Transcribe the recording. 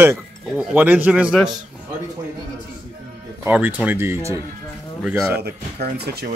What engine is this? RB20 DET. RB20 DET. We got. So the current situation.